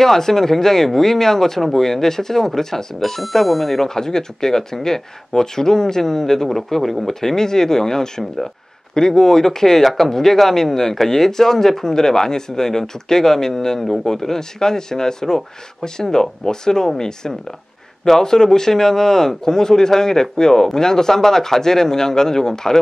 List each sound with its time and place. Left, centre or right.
0.0 s speech: centre
3.2 s speech: centre